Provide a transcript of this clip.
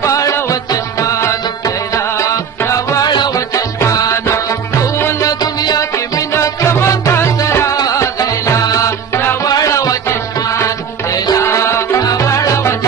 راواړوه چشمان لیلا، راواړوه چشمان، ټوله دنیا کې مینه کړمه تا سره لیلا، راواړوه چشمان لیلا، راواړوه.